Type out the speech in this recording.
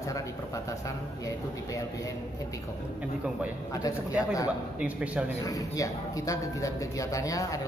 Acara di perbatasan, yaitu di PLBN Entikong. Entikong Pak ya. Ada seperti apa itu Pak? Yang spesialnya gitu? Iya, kita kegiatan-kegiatannya.